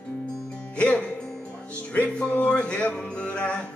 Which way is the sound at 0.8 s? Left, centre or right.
Left.